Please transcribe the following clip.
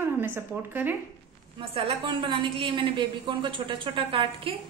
और हमें सपोर्ट करें। मसाला कॉर्न बनाने के लिए मैंने बेबी कॉर्न को छोटा छोटा काट के।